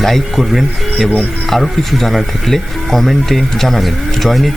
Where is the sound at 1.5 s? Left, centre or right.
Centre.